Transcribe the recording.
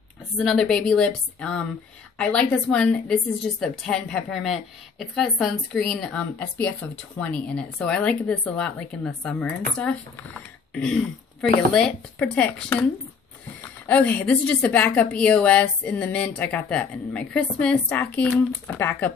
This is another Baby Lips. I like this one. This is just the 10 Peppermint. It's got sunscreen SPF of 20 in it. So I like this a lot, like in the summer and stuff. For your lip protection. Okay, this is just a backup EOS in the mint. I got that in my Christmas stocking. A backup.